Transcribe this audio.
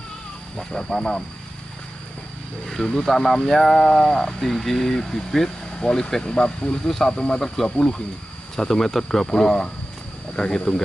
Pasca tanam. Dulu tanamnya tinggi bibit polybag 40 itu 1,20 meter ini. 1,20 meter. Kaki tunggal.